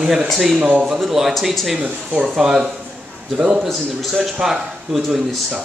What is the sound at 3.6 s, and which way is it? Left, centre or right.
Speech, centre.